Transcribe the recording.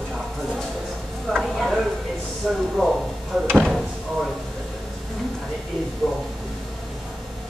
About polar bears. Right, yeah. I know it's so wrong, polar bears are intelligent, and it is wrong to